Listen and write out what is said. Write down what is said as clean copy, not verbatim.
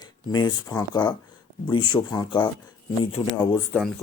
মেষ ফাঁকা, বৃষ ফাঁকা, মিথুনে অবস্থান।